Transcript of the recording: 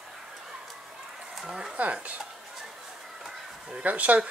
Like that. There you go. So